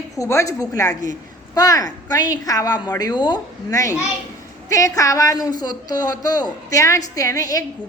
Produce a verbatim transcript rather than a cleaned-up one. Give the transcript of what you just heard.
ખૂબ જ ભૂખ લાગી, પણ કંઈ ખાવા મળ્યું નહીં. તે ખાવાનું શોધતો હતો ત્યાં જ તેને એક.